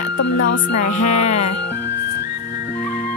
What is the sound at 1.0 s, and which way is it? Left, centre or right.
Music, left.